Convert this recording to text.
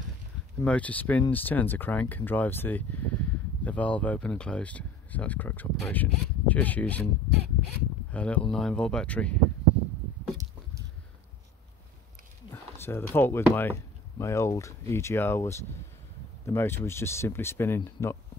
The motor spins, turns the crank and drives the valve open and closed. So that's correct operation. Just using a little 9-volt battery. So the fault with my old EGR was the motor was just simply spinning, not